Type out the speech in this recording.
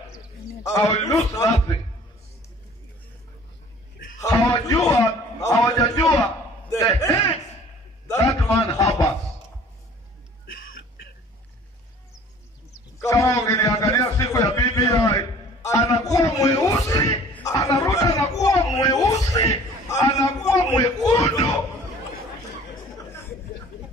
I will lose nothing. Hawajajua the hate that man harbors. Kama ungeliangalia siku ya BBI, anakuwa mweusi, anarudi anakuwa mweusi, anakuwa mwekundu.